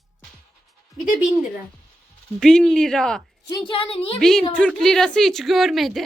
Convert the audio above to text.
Bir de 1000 lira. 1000 lira. Çünkü anne niye 1000 Türk lirası hiç görmedim.